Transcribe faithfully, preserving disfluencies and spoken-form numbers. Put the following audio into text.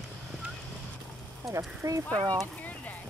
Like a free-for-all. Why are we even here today?